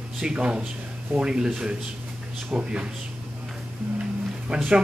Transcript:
Seagulls, horny lizards, scorpions. When some